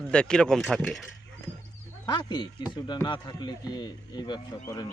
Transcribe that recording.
কিরকম থাকে? থাকে কিছুটা, না থাকলে কি এই ব্যবসা করেন?